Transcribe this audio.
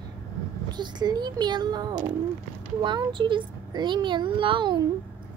Just leave me alone. Why don't you just leave me alone?